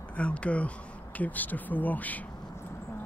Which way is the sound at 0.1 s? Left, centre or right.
Centre.